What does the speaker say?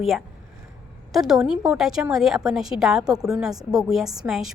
तर दोन्ही बोटाच्या मध्ये आपण अशी डाळ पकडून बघूया स्मॅश.